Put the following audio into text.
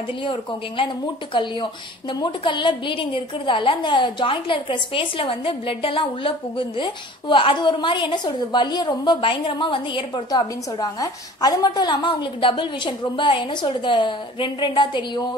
அதுலயும் இருக்கும், ஓகேங்களா. இந்த மூட்டுக்கல்லையும், இந்த மூட்டுக்கல்ல ப்ளீடிங் இருக்கிறதால அந்த ஜாயிண்ட்ல இருக்கிற ஸ்பேஸ்ல வந்து பிளட் எல்லாம் உள்ள புகுந்து அது ஒரு மாதிரி என்ன சொல்றது, வலியை ரொம்ப பயங்கரமா வந்து ஏற்படுத்தும் அப்படின்னு சொல்றாங்க. அது மட்டும் இல்லாம அவங்களுக்கு டபுள் விஷன் ரொம்ப என்ன சொல்றது, ரெண்டு ரெண்டா தெரியும்.